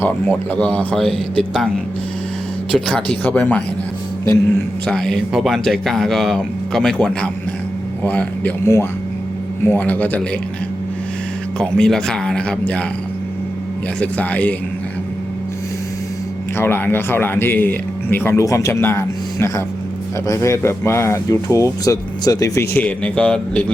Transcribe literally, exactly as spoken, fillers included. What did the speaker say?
ถอดหมดแล้วก็ค่อยติดตั้ง ชุดคาทิเข้าไปใหม่นะเป็นสายพ่อบ้านใจกล้าก็ก็ไม่ควรทำนะเพราะว่าเดี๋ยวมั่ว มั่วแล้วก็จะเละนะ ของมีราคานะครับ อย่า อย่าศึกษาเองนะครับ เข้าร้านก็เข้าร้านที่มีความรู้ความชำนาญนะครับแต่ประเภทแบบว่า YouTube Certificate เนี่ยก็หลีก